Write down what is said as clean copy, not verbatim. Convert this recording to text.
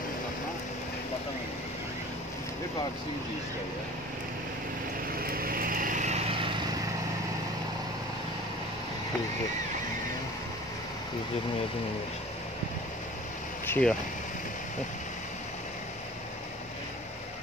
Hep abisi gidiyor işler ya. 200, 127 milyar. Kia.